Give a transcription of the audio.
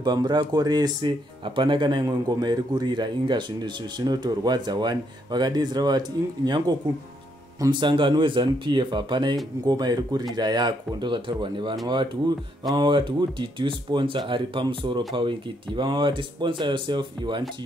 Album rako rese hapana kana imwe ngoma iri kurira, inga zvinhu izvi zvinotorwadza wani. Vakadedzera vakati nyange kumusangano weZANU PF hapana ngoma iri kurira yako. Ndozvataurwa nevanhu. Vamwe vakati, "Who did you sponsor ari pamusoro paWinky D?" Vamwe vakati, "Sponsor yourself, you want."